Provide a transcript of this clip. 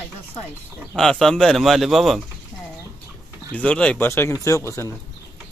Say işte. Hasan benim, Ali babam. He. Biz oradayız. Başka kimse yok mu senin?